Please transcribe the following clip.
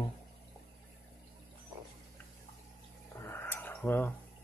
Well,